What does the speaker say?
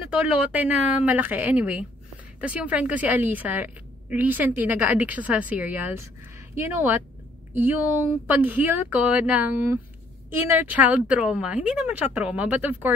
To, lote na malaki. Anyway. Tapos yung friend ko si Alisa, recently, nag-a-addict siya sa cereals. You know what? Yung pag-heal ko ng inner child trauma, hindi naman siya trauma, but of course,